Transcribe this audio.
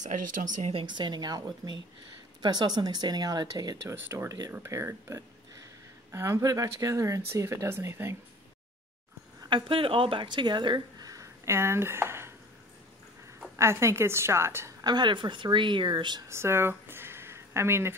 I just don't see anything standing out with me. If I saw something standing out, I'd take it to a store to get repaired, but I'm gonna put it back together and see if it does anything. I put it all back together and I think it's shot. I've had it for 3 years, so I mean, if